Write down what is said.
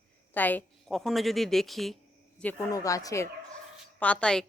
তাই কখনো যদি দেখি যে কোনো গাছের পাতা।